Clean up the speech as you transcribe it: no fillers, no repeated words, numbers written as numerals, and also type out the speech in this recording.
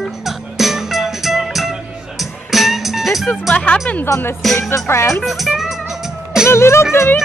This is what happens on the streets of France. In a little tiny